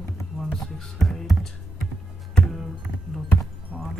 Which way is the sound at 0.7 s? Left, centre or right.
Centre.